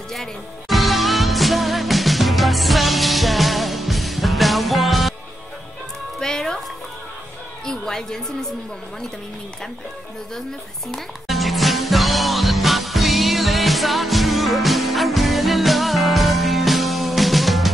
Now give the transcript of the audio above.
Yaren. Pero igual Jensen es un bombón y también me encanta. Los dos me fascinan.